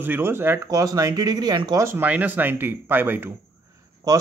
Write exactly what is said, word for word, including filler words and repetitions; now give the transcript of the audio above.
Zeros at cos ninety degree and cos minus ninety pi by two. Cos.